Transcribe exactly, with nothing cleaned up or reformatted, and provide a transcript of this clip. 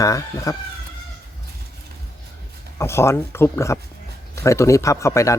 านะครับ เอาค้อนทุบนะครับ ให้ตัวนี้พับเข้าไปด้าน